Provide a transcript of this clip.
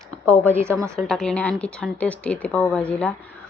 पावभाजीचा मसाला टाकल्याने आणखी छान टेस्ट येते पावभाजीला.